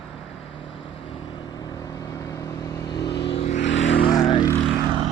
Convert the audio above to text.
Bye.